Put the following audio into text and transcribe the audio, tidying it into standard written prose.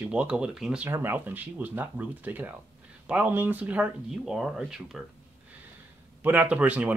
She woke up with a penis in her mouth and she was not rude to take it out. By all means, sweetheart, you are a trooper. But not the person you want.